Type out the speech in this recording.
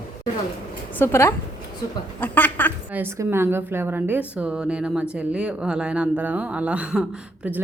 సూపరా? Super. Ice cream mango flavour అండి. So నేను, మా చెల్లి, వాళ్ళ ఆయన అందరం అలా ఫ్రిడ్జ్లో.